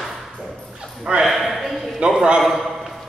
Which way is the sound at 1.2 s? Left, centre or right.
Centre.